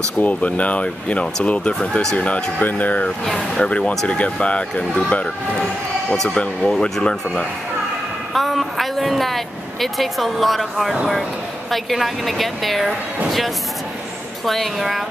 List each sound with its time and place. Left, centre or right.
0.2 s speech: left
3.3 s speech: centre
3.6 s speech: left
5.6 s speech: centre
6.3 s speech: left
8.3 s speech: centre
14.4 s speech: centre